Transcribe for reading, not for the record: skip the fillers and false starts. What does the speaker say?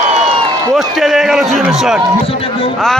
পোস্টে লেগে গেল সুজনের শট। আর।